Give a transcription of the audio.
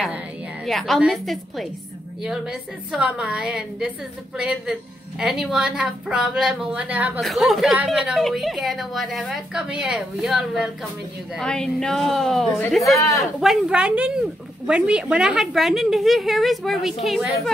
Yeah, I'll miss this place. You'll miss it, so am I. And this is the place that anyone have problem or want to have a good time on a weekend or whatever, come here. We all welcoming you guys. I know. This is when I had Brandon, here is where we came from.